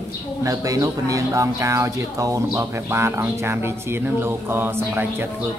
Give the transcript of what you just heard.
នៅពេលនោះព្រះនាងដងកោជាកូនរបស់ព្រះបាទអង្គចាមរាជានឹងលោកក៏សម្រេចចិត្តធ្វើ